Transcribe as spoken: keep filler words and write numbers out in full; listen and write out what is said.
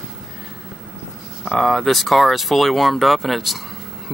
Uh, this car is fully warmed up and it's